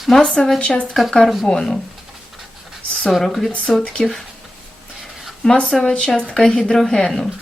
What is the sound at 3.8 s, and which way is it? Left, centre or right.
Speech, left.